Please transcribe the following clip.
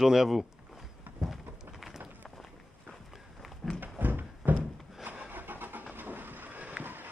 Journée à vous.